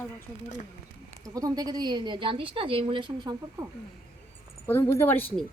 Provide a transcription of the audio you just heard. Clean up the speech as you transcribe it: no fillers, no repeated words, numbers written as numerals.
তো প্রথম থেকে তুই জানতিস না যে এই মহিলার সঙ্গে সম্পর্ক? প্রথম বুঝতে পারিসনি?